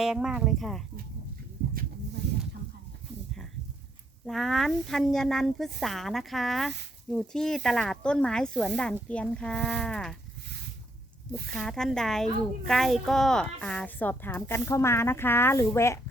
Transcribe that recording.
งมากเลยค่ะ อันนี้ว่าจะทำพันธุ์ นี่ค่ะ ร้านธัญนันท์พฤกษานะคะ อยู่ที่ตลาดต้นไม้สวนด่านเกวียนค่ะ ลูกค้าท่านใดอยู่ใกล้ก็สอบถามกันเข้ามานะคะ หรือแวะ